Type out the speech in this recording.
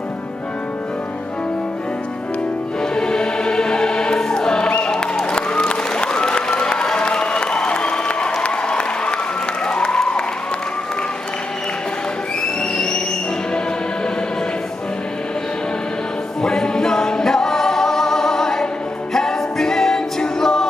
When the night has been too long.